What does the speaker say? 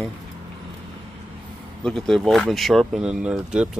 Look at, they've all been sharpened and they're dipped.